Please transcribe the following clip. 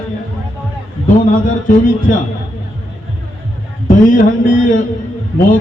2024च्या Dahihandi.